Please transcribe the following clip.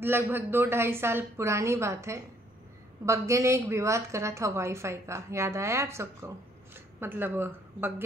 लगभग 2-2.5 साल पुरानी बात है, बग्गे ने एक विवाद करा था वाईफाई का, याद आया आप सबको? मतलब बग्गे।